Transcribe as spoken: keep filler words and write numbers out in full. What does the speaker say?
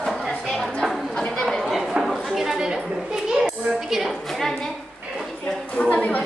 あげてみる。開けられる？できる。できる。偉いね。ハサミは。